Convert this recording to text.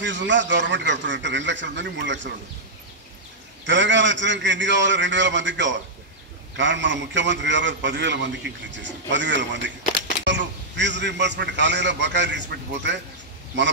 Fee ఉన్నా government కడుతున్నట్టు 2 లక్షలు ఉందని 3 లక్షలు ఉంది. తెలంగాణ వచ్చినాక ఎన్ని కావాలి? 2000 మందికి కావాలి. కానీ మన ముఖ్యమంత్రి గారు 10,000 మందికి ఇంక్రీజ్ చేశారు. 10,000 మందికి వాళ్ళు ఫీజు రీయింబర్స్మెంట్ కాలేజీలో బకాయిలు తీసి పెట్టిపోతే మన.